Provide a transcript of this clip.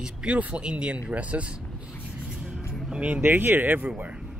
These beautiful Indian dresses. I mean, they're here everywhere.